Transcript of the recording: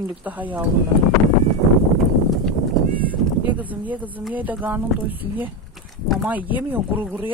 Günlük daha yavrular. Ye kızım, ye kızım, ye de karnın doysun, ye. Mama yemiyor kuru kuru.